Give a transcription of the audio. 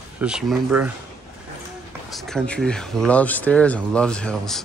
Just remember, this country loves stairs and loves hills.